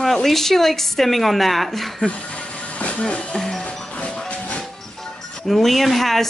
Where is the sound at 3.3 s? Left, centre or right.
Centre.